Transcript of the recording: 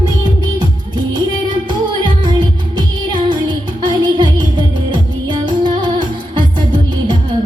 ധീരരം പോരാളി തേരാളി അലി ഹൈദർ റളിയല്ലാഹ് അസദുൽ.